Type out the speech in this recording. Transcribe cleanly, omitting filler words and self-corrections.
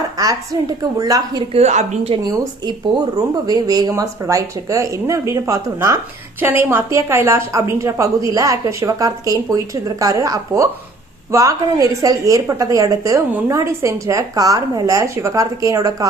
ஆக்சிடென்ட்டுக்கு உள்ளாகி இருக்கு அப்படின்ற நியூஸ் இப்போ ரொம்பவே வேகமா ஸ்ப்ரெட் ஆயிட்டு இருக்கு. என்ன அப்படின்னு பார்த்தோம்னா, சென்னை மத்திய கைலாஷ் அப்படின்ற பகுதியில ஆக்டர் சிவகார்த்திகேயன் போயிட்டு இருந்திருக்காரு. அப்போ வாகன நெரிசல் ஏற்பட்டதை அடுத்து முன்னாடி சென்ற கார் மேல சிவகார்த்திகேயனோட கார்